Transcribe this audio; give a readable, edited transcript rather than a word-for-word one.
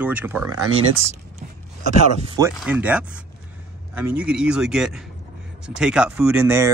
Storage compartment. I mean, it's about a foot in depth. I mean, you could easily get some takeout food in there.